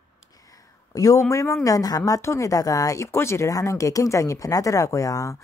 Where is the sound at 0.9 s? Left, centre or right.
Left.